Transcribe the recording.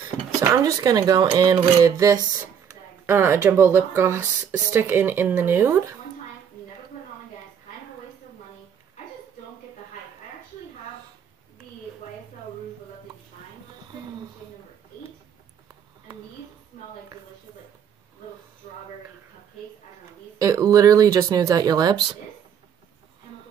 So I'm just gonna go in with this Jumbo Lip Gloss Stick in the Nude. One time, never put it on again. It's kind of a waste of money. I just don't get the hype. I actually have the YSL Rouge Volupté Shine lipstick in shade number 8, and these smell like delicious, like little strawberry cupcakes. I don't know. These It literally just nudes out your lips. This